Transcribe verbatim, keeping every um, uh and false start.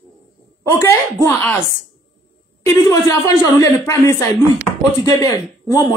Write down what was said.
Okay, go and ask. Ibi tí mo ti ra furniture nílé mi, prime minister ìlú yìí ó ti débẹ̀ rí, wọ́n mọ̀.